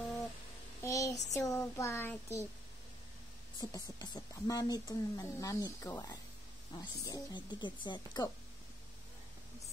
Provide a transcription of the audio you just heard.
Is body. Sapa, sapa, sapa. Mami ito naman. Mami ko ah. Oh, sige. Ready, get set, go.